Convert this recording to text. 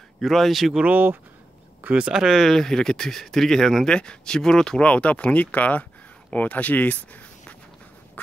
이러한 식으로 그 쌀을 이렇게 드리게 되었는데, 집으로 돌아오다 보니까 다시.